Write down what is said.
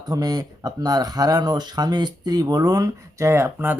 মাধ্যমে আপনার হারানো স্বামী স্ত্রী বলুন, চাহে আপনাদের।